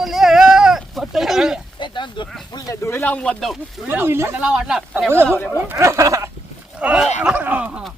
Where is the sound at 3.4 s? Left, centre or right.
Centre.